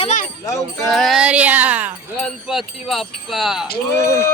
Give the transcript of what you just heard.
लवकर या. गणपती बाप्पा.